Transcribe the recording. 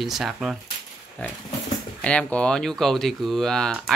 Chính xác luôn. Đấy. Anh em có nhu cầu thì cứ.